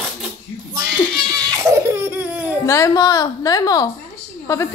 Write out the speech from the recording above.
No more, no more. Bobby.